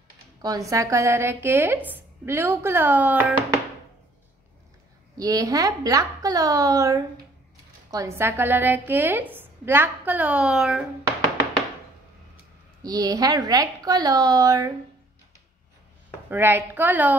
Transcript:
कौन सा कलर है kids? Blue colour. ये है ब्लैक कलर। कौन सा कलर है kids? Black colour. ये है red colour. Red colour.